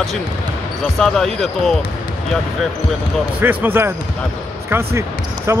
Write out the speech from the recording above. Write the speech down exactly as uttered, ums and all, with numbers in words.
Način. Za sada ide to, ja bih rekao, u jednom dobrom. Svi smo zajedno. Tako. Skansi, samo.